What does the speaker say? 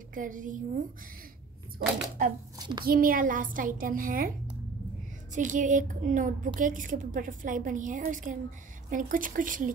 कर रही हूँ। अब ये मेरा लास्ट आइटम है। सो ये एक नोटबुक है जिसके ऊपर बटरफ्लाई बनी है और इसके मैंने कुछ कुछ।